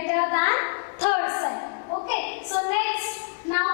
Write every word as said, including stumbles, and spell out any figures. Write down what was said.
Greater than third side. Okay, so next now.